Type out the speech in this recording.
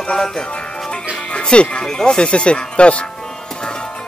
Chocolate. Sí. ¿Dos? Sí, dos.